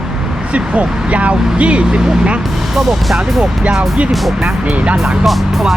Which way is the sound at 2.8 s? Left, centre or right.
Centre.